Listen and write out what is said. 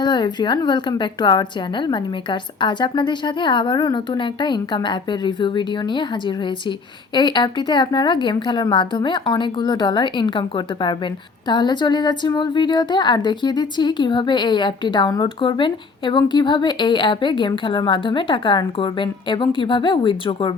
Hello everyone, welcome back to our channel Money Makers. আজ আপনাদের সাথে আবারও নতুন একটা ইনকাম অ্যাপের রিভিউ ভিডিও নিয়ে হাজির হয়েছি। এই অ্যাপটিতে আপনারা গেম খেলার মাধ্যমে অনেকগুলো ডলার ইনকাম করতে পারবেন। তাহলে চলে যাচ্ছি মূল ভিডিওতে আর দেখিয়ে দিচ্ছি কিভাবে এই অ্যাপটি ডাউনলোড করবেন এবং কিভাবে এই অ্যাপে গেম খেলার মাধ্যমে টাকা আর্ন করবেন এবং কিভাবে উইথড্র করবেন।